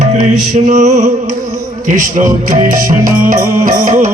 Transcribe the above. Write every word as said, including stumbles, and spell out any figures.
Krishna Krishna Krishna.